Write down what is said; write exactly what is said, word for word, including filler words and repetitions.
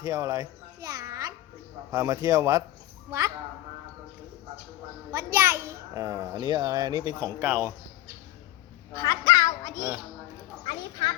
เที่ยวอะไร อยาก พามาเที่ยววัด วัด วัดใหญ่ อ่า อันนี้อะไร อันนี้เป็นของเก่า พระเก่า อันนี้ อ่ะ อันนี้พระ